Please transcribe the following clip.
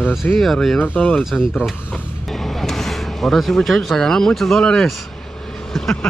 Ahora sí, a rellenar todo lo del centro. Ahora sí, muchachos, a ganar muchos dólares.